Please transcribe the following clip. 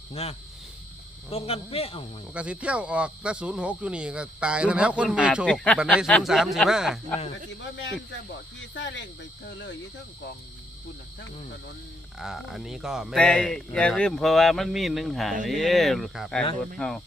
นะตรงกันเป๊ะเอา มันก็สิเที่ยวออกแต่06อยู่นี่ก็ตายแล้วคนมีโชคบันได03สิมา ก็สิบ่แม่นจะบอกขี่ซาเล้งไปเธอเลยอยู่เทิงกองคุณน่ะเทิงถนน อันนี้ก็ไม่ แต่อย่าลืมเพราะว่ามันมีหนึ่งหานี่ ครับ ไอ้รถเฮา